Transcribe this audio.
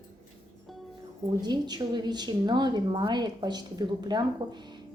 Худі чоловічий, але він має, як бачите, білу плямку.